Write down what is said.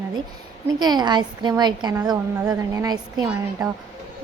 എനിക്ക് ഐസ്ക്രീം കഴിക്കാനാണ് തോന്നുന്നത്. അതുകൊണ്ട് ഞാൻ ഐസ്ക്രീമാണ് കേട്ടോ.